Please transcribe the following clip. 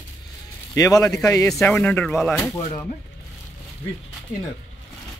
ये वाला दिखाइए, ये 700 वाला है। With inner.